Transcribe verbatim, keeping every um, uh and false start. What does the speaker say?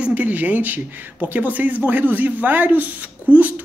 Inteligente, porque vocês vão reduzir vários custos.